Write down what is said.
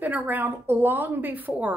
Been around long before.